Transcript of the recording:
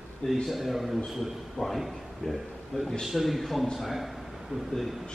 These aerials would break, Yeah. but you're still in contact with the